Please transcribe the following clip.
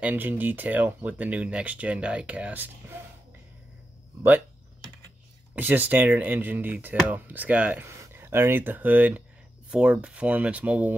Engine detail with the new NexGen diecast. But it's just standard engine detail. It's got underneath the hood, Ford Performance Mobile